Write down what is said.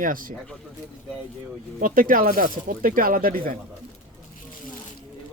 আসছি। প্রত্যেকটা আলাদা আছে, প্রত্যেকটা আলাদা ডিজাইন।